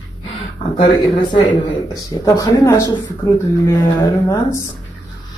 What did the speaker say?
عن طريق الرسائل وهي الأشياء. طب خلينا أشوف كروت ال romance.